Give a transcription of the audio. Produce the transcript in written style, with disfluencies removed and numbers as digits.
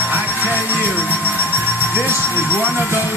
I tell you, this is one of those.